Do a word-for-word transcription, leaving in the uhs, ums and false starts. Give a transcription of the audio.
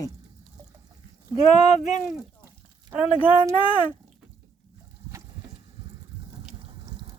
Grabe ang ang naghana.